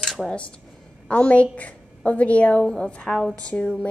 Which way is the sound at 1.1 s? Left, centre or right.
Left.